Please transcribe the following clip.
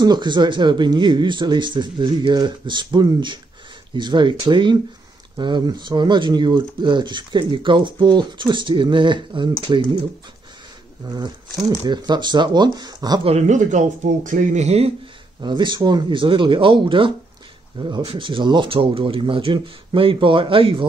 Doesn't look as though it's ever been used, at least the sponge is very clean. So I imagine you would just get your golf ball, twist it in there and clean it up. So yeah, that's that one. I have got another golf ball cleaner here. This one is a little bit older. This is a lot older, I'd imagine. Made by Avon.